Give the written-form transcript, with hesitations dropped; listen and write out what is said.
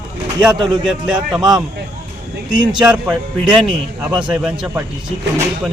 या तालुक्यातल्या तमाम 3-4 पिढ्यांनी आबासाहेबांच्या पाठीशी खंबीरपणे.